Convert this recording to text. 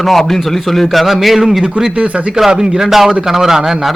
அப்படின்னு சொல்லியிருக்காங்க. மேலும் இது குறித்து சசிகலாவின் இரண்டாவது கணவரான